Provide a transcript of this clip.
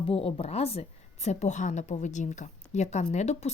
Або образи – це погана поведінка, яка не допустима.